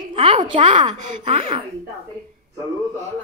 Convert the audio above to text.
¡Ouch! ¡Ah! ¡Ah! Saludos a.